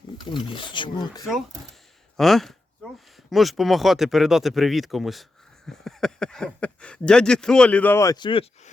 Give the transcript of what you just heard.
І є чмак. Все? А? Все? Можеш помахати, передати привіт комусь. Дяді Толі давай, чуєш?